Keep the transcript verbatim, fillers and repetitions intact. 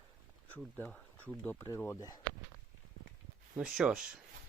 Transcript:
Чудо, чудо природи. Ну що ж,